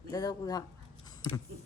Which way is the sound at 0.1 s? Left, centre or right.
Centre.